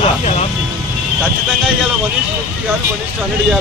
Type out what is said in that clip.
ఖచ్చితంగా ఇవాళ 1:50 కాదు, 1:100.